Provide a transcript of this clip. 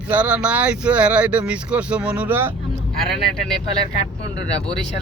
যারা না আইছো এরা এটা মিস করছো মনুরা। আরে না, এটা নেপালের কাঠমান্ডু না, বরিশাল।